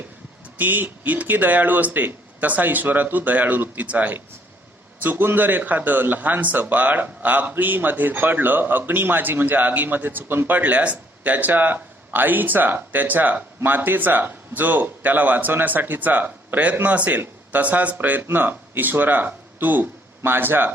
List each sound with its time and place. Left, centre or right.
0.6 s a man's voice: right